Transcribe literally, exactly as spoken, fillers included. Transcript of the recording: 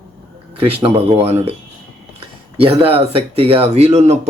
కృష్ణ భగవానుడు. యథాశక్తిగా వీలున్న.